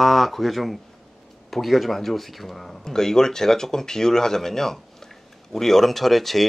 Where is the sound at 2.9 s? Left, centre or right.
Centre.